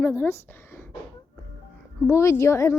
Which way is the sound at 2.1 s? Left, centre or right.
Left.